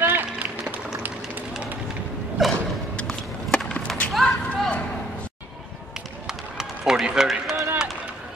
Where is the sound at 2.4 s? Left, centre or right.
Centre.